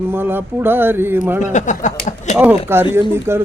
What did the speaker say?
मला पुढारी म्हणा. अहो, कार्य मी कर.